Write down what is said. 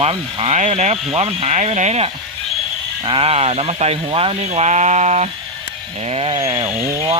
มันหายไปไหนครับหัวมันหายไปไหนเนี่ย เรามาใส่หัวมันดีกว่า เออหัว